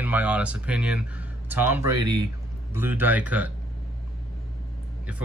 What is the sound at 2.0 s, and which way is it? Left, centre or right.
Speech, right.